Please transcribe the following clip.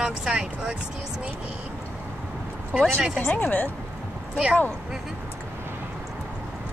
Wrong side. Oh, excuse me. But once you get the hang of it, no problem. Mm-hmm.